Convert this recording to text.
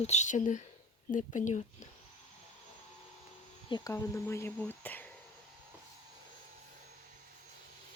Тут ще непонятно, яка вона має бути.